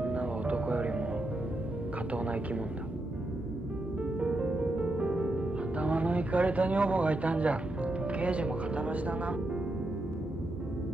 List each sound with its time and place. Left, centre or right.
0.0 s music: right
2.1 s speech: right
4.2 s music: right
5.8 s speech: right